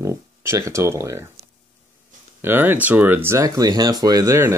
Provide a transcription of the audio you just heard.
We'll check a total here. Alright, so we're exactly halfway there